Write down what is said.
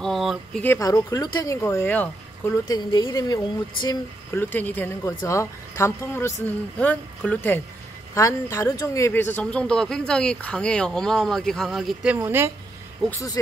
이게 바로 글루텐인 거예요. 글루텐인데 이름이 옥무침 글루텐이 되는 거죠. 단품으로 쓰는 글루텐. 다른 종류에 비해서 점성도가 굉장히 강해요. 어마어마하게 강하기 때문에 옥수수.